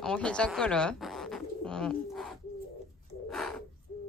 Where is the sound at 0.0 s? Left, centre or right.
Centre.